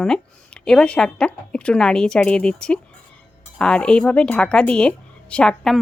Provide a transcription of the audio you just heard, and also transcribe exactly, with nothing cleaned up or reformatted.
এবার শাকটা একটু নাড়িয়ে চাড়িয়ে দিচ্ছি, আর এইভাবে ঢাকা দিয়ে শাকটা।